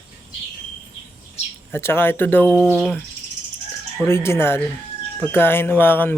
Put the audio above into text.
At saka ito daw original, pagka hinawakan.